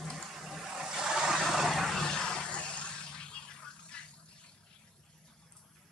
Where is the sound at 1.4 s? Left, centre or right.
Centre; by 4.1 s left.